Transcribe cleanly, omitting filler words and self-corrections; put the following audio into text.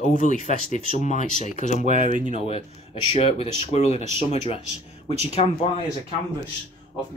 Overly festive, some might say, because I'm wearing, you know, a shirt with a squirrel in a summer dress, which you can buy as a canvas off.